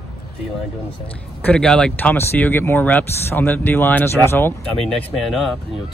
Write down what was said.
D-line doing the same. Could a guy like Thomas Sio get more reps on the D-line as a result? I mean, next man up, you know,